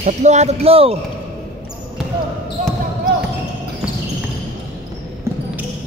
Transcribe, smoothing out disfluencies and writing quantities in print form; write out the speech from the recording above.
Tatlo ha, tatlo.